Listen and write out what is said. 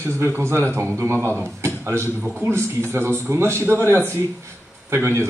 Się z wielką zaletą, duma wadą. Ale żeby Wokulski zdradzał skłonności do wariacji, tego nie.